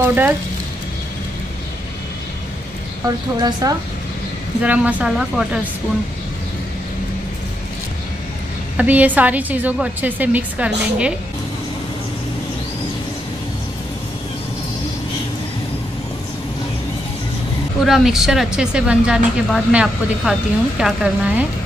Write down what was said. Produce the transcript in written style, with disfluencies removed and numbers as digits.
Powder और थोड़ा सा गरम मसाला क्वार्टर स्पून। अभी ये सारी चीज़ों को अच्छे से मिक्स कर लेंगे। पूरा मिक्सचर अच्छे से बन जाने के बाद मैं आपको दिखाती हूँ क्या करना है।